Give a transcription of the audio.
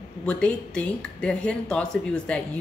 What they think, their hidden thoughts of you is that you